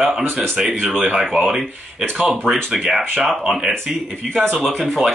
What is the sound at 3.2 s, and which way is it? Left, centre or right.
Speech, centre.